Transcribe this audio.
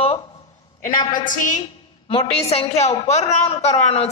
એના પછી મોટી સંખ્યા ઉપર રાઉન્ડ કરવાનો.